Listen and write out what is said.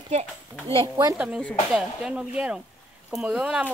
Que les cuento, amigos, ustedes no vieron. Como yo una